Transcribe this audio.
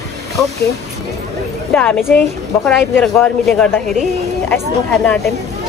Okay, र हामी चाहिँ भर्खर आइपुगेर गर्मीले गर्दाखेरि आइसक्रिम खान आँट्यौँ।